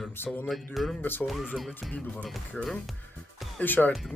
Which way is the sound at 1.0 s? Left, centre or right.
Left.